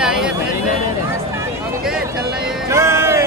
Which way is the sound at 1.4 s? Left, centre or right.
Centre.